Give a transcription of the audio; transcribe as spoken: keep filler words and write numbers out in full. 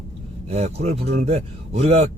예, 코를 부르는데 우리가.